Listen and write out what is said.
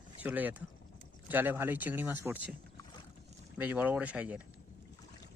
চলে যেত। জালে ভালোই চিংড়ি মাছ পড়ছে, বেশ বড় বড় সাইজের।